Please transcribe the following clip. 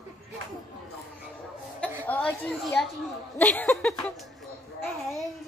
Tsis ntsim, tsis ntsim.